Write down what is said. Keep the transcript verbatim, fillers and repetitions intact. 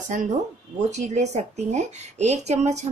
पसंद हो वो चीज़ ले सकती हैं। एक चम्मच।